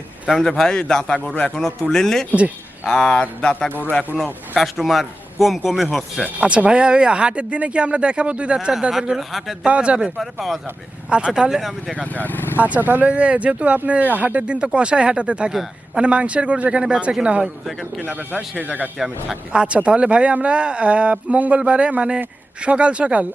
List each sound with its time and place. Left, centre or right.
0.3 s speech: centre
4.5 s speech: centre
6.4 s speech: centre
8.9 s speech: centre
9.6 s speech: centre
11.3 s speech: centre
12.0 s speech: left
12.5 s speech: right
17.7 s speech: centre
18.0 s speech: right